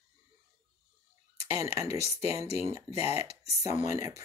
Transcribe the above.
And understanding that someone